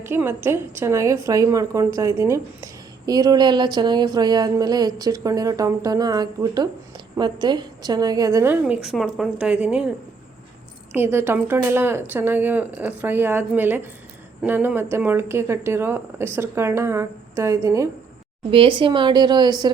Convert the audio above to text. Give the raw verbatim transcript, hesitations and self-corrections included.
ಮತ್ತು ಚೆನ್ನಾಗಿ ಫ್ರೈ ಮಾಡ್ಕೊತಾ ಇದ್ದೀನಿ. ಈರುಳ್ಳಿ ಎಲ್ಲ ಚೆನ್ನಾಗಿ ಫ್ರೈ ಆದಮೇಲೆ ಹೆಚ್ಚಿಟ್ಕೊಂಡಿರೋ ಟೊಮ್ಟೊನ ಹಾಕ್ಬಿಟ್ಟು ಮತ್ತು ಚೆನ್ನಾಗಿ ಅದನ್ನು ಮಿಕ್ಸ್ ಮಾಡ್ಕೊತಾ ಇದ್ದೀನಿ. ಇದು ಟೊಮ್ಟೊನೆಲ್ಲ ಚೆನ್ನಾಗಿ ಫ್ರೈ ಆದಮೇಲೆ ನಾನು ಮತ್ತೆ ಮೊಳಕೆ ಕಟ್ಟಿರೋ ಹೆಸ್ರು ಕಾಳನ್ನ ಹಾಕ್ತಾಯಿದ್ದೀನಿ. ಬೇಯಿಸಿ ಮಾಡಿರೋ ಹೆಸ್ರು.